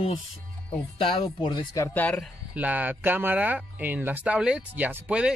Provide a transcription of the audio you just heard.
Hemos optado por descartar la cámara en las tablets, ya se puede.